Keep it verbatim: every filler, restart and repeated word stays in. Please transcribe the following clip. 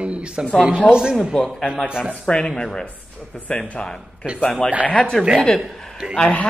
Some So I'm pages. holding the book and like I'm spraining my wrist at the same time because I'm like, I had to read it. I had.